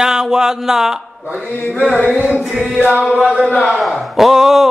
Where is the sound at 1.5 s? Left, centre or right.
Left.